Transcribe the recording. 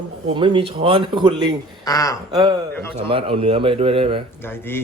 ผมไม่มีช้อนนะคุณลิง อ้าว เออผมสามารถเอาเนื้อไปด้วยได้ไหม ได้ดี